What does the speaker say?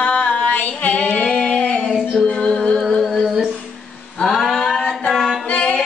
Ay Jesus at ang